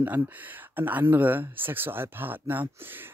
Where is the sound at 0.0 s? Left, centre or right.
Right.